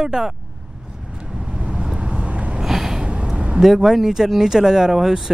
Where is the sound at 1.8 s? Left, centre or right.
Right.